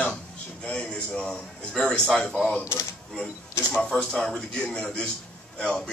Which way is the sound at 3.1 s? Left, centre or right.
Centre.